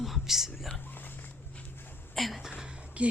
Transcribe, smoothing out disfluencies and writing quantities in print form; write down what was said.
Bismillah. Evet.